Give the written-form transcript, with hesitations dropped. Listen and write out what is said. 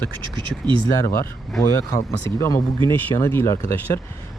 Küçük küçük izler var. Boya kalkması gibi ama bu güneş yanı değil arkadaşlar.